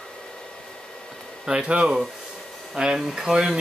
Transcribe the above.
Righto, I'm combing.